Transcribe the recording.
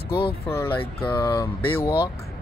Go for like Baywalk.